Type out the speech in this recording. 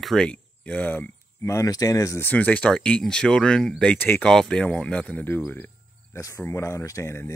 Kraite. My understanding is as soon as they start eating children, they take off. They don't want nothing to do with it. That's from what I understand. And